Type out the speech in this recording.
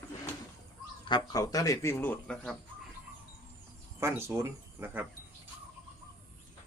ครับเขาตะเลดวิ่งลูดนะครับ ฟันศูนย์นะครับ